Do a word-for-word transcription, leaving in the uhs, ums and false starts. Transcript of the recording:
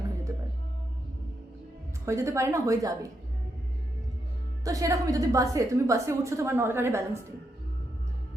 হয়ে যেতে পারে, হয়ে যেতে পারে না, হয়ে যাবে। তো সেরকমই যদি বাসে, তুমি বাসে উঠছো, তোমার নল কার্ডে ব্যালেন্স নেই।